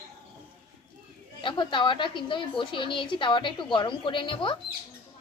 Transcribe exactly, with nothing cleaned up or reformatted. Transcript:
দেখো তাওয়াটা কিন্তু আমি বসিয়ে নিয়েছি, তাওয়াটা একটু গরম করে নেব।